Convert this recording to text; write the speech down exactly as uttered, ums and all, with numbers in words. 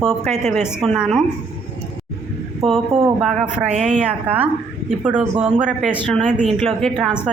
పోపుకైతే వేసుకున్నాను. పోపు బాగా ఫ్రై అయ్యాక ఇప్పుడు గోంగూర పేస్టును దీంట్లోకి ట్రాన్స్ఫర్.